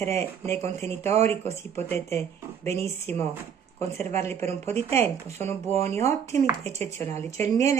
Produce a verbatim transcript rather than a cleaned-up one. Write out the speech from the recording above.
Nei contenitori, così potete benissimo conservarli per un po' di tempo. Sono buoni, ottimi, eccezionali. C'è il miele.